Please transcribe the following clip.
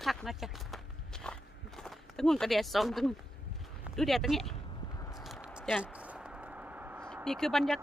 คักนะจ๊ะ ตรงนู้นก็แดดส่องตรงนู้น ดูแดดตรงนี้จ้ะ นี่คือบรรยา